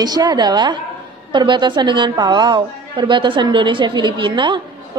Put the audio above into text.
Indonesia adalah perbatasan dengan Palau, perbatasan Indonesia-Filipina,